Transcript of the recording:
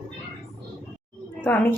তো আমি।